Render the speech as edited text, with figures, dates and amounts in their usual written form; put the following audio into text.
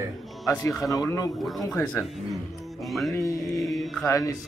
Asii kana waliin godhuun keessan uummanni kaanis.